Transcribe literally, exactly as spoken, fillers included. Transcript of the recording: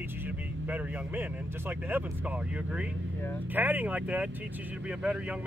Teaches you to be better young men, and just like the Evans Scholar, you agree? Yeah. Caddying like that teaches you to be a better young